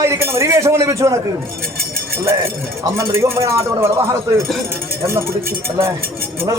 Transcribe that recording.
ഇരിക്കുന്ന പരിവേഷവും ലഭിച്ചു എനക്ക് അല്ലേ? അമ്മന്റെ ദൈവം വേണാട്ടുള്ള വലഭാഗത്ത് എന്നെ പിടിച്ചു അല്ലേ?